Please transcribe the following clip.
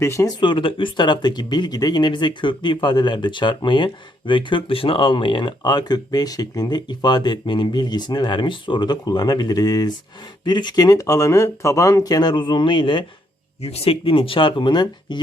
Beşinci soruda üst taraftaki bilgi de yine bize köklü ifadelerde çarpmayı ve kök dışına almayı, yani a kök b şeklinde ifade etmenin bilgisini vermiş, soruda kullanabiliriz. Bir üçgenin alanı taban kenar uzunluğu ile yüksekliğinin çarpımının